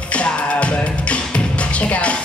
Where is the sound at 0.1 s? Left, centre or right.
Left.